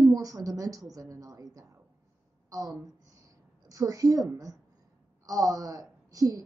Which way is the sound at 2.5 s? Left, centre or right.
Right.